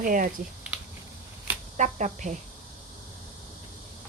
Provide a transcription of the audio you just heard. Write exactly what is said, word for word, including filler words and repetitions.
해야지. 답답해.